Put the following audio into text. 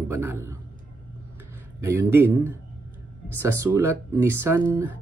Banal. Gayon din, sa sulat ni San